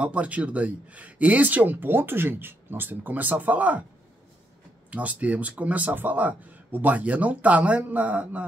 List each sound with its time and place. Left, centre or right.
0.0 s a man's voice: right
4.9 s a man's voice: right